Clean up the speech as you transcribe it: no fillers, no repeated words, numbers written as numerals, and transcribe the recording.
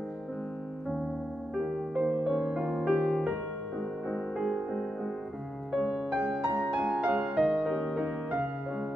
(no speech)